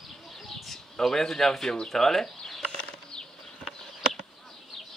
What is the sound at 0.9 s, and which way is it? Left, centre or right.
A man's voice, centre.